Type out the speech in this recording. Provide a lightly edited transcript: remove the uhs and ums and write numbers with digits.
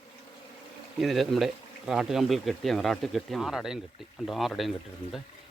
ഇതിൽ നമ്മുടെ റാട്ട് കമ്പിൽ കെട്ടിയ റാട്ട് കെട്ടിയ ആറടയും കെട്ടി കണ്ടോ, ആറടയും കെട്ടിയിട്ടുണ്ട്.